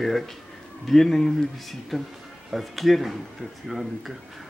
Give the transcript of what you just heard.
Vienen y me visitan, adquieren esta cerámica.